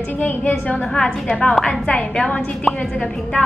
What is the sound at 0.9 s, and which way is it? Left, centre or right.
A woman's voice, centre.